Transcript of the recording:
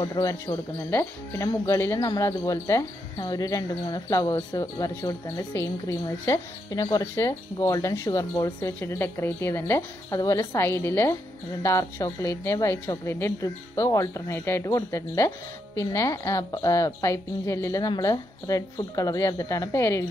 Border വരച്ചു കൊടുക്കുന്നുണ്ട്. പിന്നെ മുകളിൽ നമ്മൾ അതുപോലത്തെ ഒരു 2-3 ഫ്ലവേഴ്സ് വരച്ചു കൊടുത്തിട്ടുണ്ട് സെയിം ക്രീം വെച്ച്. പിന്നെ കുറച്ച് golden sugar balls വെച്ചിട്ട് ഡെക്കറേറ്റ് ചെയ്തിട്ടുണ്ട്. അതുപോലെ സൈഡിൽ ഡാർക്ക് ചോക്ലേറ്റിന്റെ വൈറ്റ് ചോക്ലേറ്റിന്റെ ഡ്രിപ്പ് ഓൾട്ടർനേറ്റ് ആയിട്ട് കൊടുത്തിട്ടുണ്ട്. പിന്നെ പൈപ്പിംഗ് ജെല്ലിൽ നമ്മൾ red food colour ചേർത്തിട്ടാണ് പേരെഴുതി.